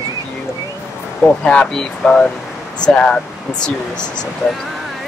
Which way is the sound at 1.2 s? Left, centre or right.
Centre.